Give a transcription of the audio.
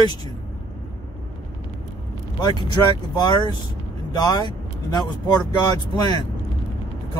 Christian. If I contract the virus and die, then that was part of God's plan to